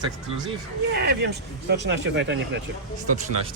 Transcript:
Exclusive? Nie wiem, 113 jest najtaniej w necie. 113.